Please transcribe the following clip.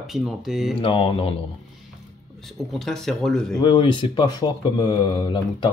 Pimenté. Non, non, non. Au contraire, c'est relevé. Oui, c'est pas fort comme la moutarde.